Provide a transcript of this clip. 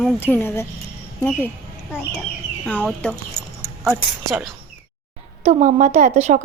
মুখ ধুয়ে নেবে নাকি? হ্যাঁ, ওই তো, চলো। তো মাম্মা তো এত সকাল।